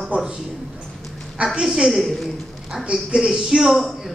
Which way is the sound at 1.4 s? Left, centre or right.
Right.